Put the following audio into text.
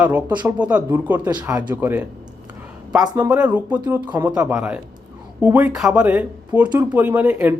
রক্তস্বল্পতা দূর করতে সাহায্য করে। 5 নম্বরে রোগ প্রতিরোধ ক্ষমতা বাড়ায়। উভয় খাবারে প্রচুর পরিমাণে।